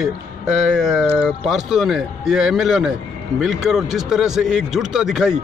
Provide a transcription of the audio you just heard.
पार्षदों ने या एमएलए ने मिलकर और जिस तरह से एकजुटता दिखाई।